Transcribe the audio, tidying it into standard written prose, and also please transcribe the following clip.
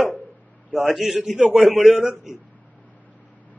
કે હજી સુધી તો કોઈ મળ્યો નથી.